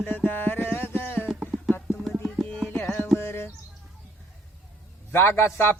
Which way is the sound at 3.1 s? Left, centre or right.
Left.